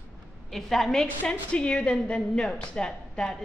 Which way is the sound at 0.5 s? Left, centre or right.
Centre.